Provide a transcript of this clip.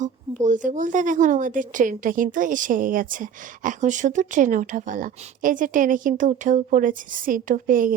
বলতে বলতে দেখুন আমাদের ট্রেনটা কিন্তু এসে গেছে। এখন শুধু ট্রেনে ওঠা পালা। এই যে ট্রেনে কিন্তু উঠেও পড়েছি, সিটও পেয়ে।